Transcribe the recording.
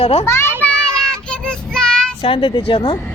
Bay bay arkadaşlar. Sen de de canım.